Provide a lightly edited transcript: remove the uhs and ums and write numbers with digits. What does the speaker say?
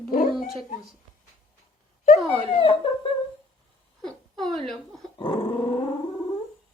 Burnunu çekmesin. Oğlum. Oğlum.